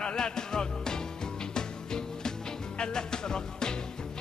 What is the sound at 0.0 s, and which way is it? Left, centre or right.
Music, centre.